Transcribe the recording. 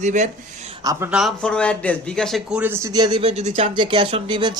দিবেন, আপনার নাম, ফোন, অ্যাড্রেস, বিকাশে কুরিয়ার দিয়ে দিবেন। যদি চান যে ক্যাশ অন দিবেন।